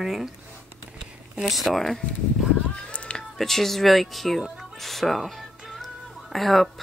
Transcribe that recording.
Morning in the store. But she's really cute, so I hope.